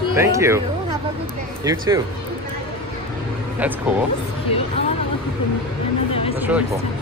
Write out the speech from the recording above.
Thank you. Have a good day. You too. That's cool. That's cute. I want to look at them. I know they always That's really cool.